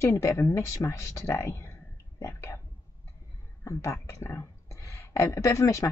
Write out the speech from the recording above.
Doing a bit of a mishmash today. There we go. I'm back now. A bit of a mishmash.